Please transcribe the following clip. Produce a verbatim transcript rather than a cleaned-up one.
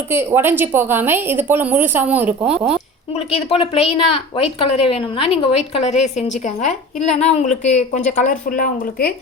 உடஞ்சி போகாமல் இது போல் முழுசாகவும் இருக்கும். உங்களுக்கு இது போல் ப்ளெயினாக ஒயிட் கலரே வேணும்னா நீங்கள் ஒயிட் கலரே செஞ்சுக்கோங்க. இல்லைன்னா உங்களுக்கு கொஞ்சம் கலர்ஃபுல்லாக உங்களுக்கு.